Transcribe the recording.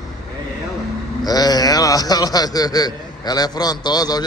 É ela. É ela. Ela é frontosa.